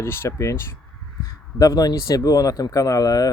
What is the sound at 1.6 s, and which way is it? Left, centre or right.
Speech, left.